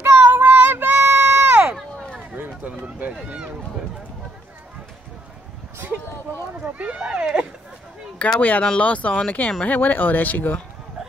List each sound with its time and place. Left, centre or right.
0.0 s child singing: right
2.3 s run: right
2.7 s a sound: right
3.3 s run: centre
6.6 s a sound: right
8.2 s speech: left
9.7 s speech: left